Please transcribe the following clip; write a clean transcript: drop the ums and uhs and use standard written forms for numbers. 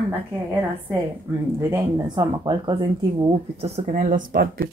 Che era se vedendo insomma qualcosa in TV piuttosto che nello sport.